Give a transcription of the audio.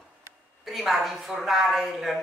Prima di infornare il